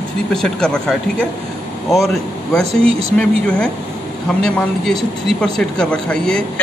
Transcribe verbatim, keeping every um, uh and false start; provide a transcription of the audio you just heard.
Three पे set कर रखा है, ठीक है। और वैसे ही इसमें भी जो है हमने मान लीजिए इसे थ्री पर सेट कर रखा है। ये।